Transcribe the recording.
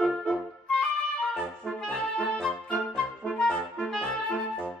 (no speech)